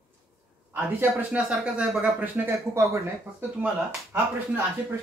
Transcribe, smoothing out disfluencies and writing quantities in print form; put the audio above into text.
आधीच्या प्रश्नासारखाच आहे बघा, प्रश्न काय खूप अवघड नाही, फक्त तुम्हाला हा प्रश्न असे प्रश्न.